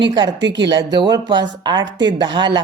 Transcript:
कार्तिकीला जवळपास 8 ते 10 लाख.